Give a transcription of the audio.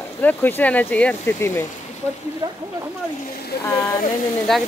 मतलब खुश रहना चाहिए हर स्थिति में। पर्ची भी रखूंगा संभाल के। नहीं नहीं नहीं, रख।